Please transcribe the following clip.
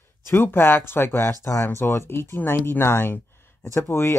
Two packs like last time, so it's $18.99. And separately,